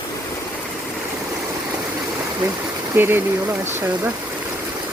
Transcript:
Ve Dereli yolu aşağıda.